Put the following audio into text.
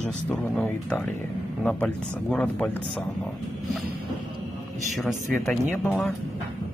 Уже в сторону Италии, на город Больцано. Еще рассвета не было.